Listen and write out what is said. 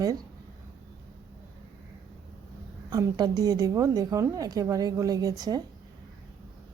আমটা দিয়ে দেব। দেখুন একেবারে গলে গেছে।